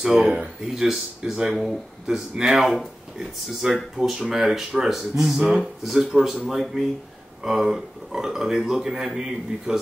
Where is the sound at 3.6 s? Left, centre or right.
Centre.